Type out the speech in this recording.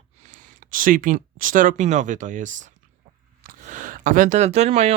3 pin, 4-pinowy to jest. A wentylatory mają